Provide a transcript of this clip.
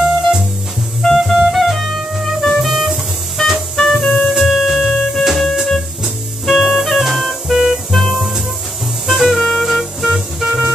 (no speech)